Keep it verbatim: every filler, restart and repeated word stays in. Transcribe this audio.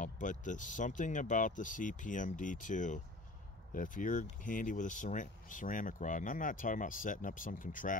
But the, something about the C P M D two, if you're handy with a ceram- ceramic rod, and I'm not talking about setting up some contraption.